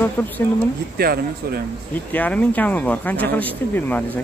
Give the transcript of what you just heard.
Turibsiz endi buni? 7,5 ming so'rayapmiz. 7,5 ming kami bor. Qancha qilishdi, bermadingiz?